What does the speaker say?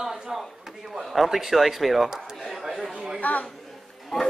I don't think she likes me at all.